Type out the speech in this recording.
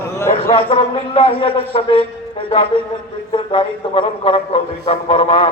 ইখলাস এবং লিল্লাহিয়াতের সাথে এই জাতির নেতৃত্বের দায়িত্ব পালন করার তৌফিক দান ফরমান।